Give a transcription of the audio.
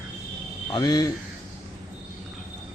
আমি।